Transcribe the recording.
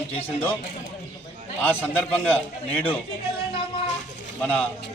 చేసిందో ఆ సందర్భంగా నేడు మన